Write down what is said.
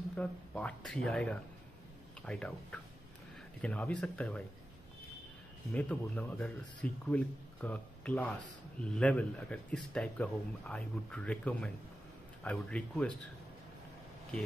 का पार्ट 3 आएगा, I doubt, लेकिन आ भी सकता है भाई। मैं तो बोल रहा हूँ अगर सीक्वल का क्लास लेवल अगर इस टाइप का हो, I would recommend, I would request कि।